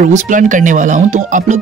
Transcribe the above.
Rose plant करने वाला हूँ। तो आप लोग।